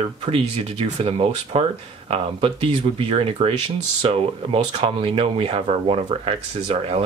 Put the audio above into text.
They're pretty easy to do for the most part, but these would be your integrations. So most commonly known, we have our 1 over x is our ln.